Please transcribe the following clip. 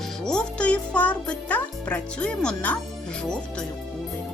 Жовтої фарби та працюємо над жовтою кулею.